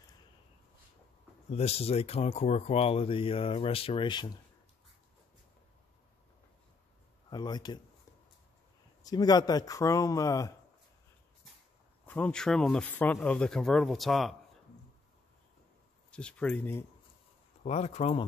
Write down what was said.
This is a Concours quality restoration. I like it. It's even got that chrome trim on the front of the convertible top. Just pretty neat. A lot of chrome on.